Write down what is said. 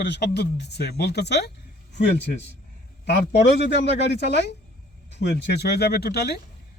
করে শব্দ দিচ্ছে, বলতেছে ফুয়েল শেষ। তারপরেও যদি আমরা গাড়ি চালাই ফুয়েল শেষ হয়ে যাবে টোটালি।